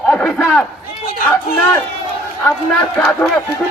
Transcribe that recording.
Officer, আপনার কাজ হলো।